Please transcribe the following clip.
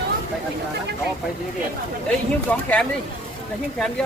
ไปอันนั้น อ๋อ ไปดีเด็ด เอ้ย หิ้วสองแขนดิ จะหิ้วแขนเดียว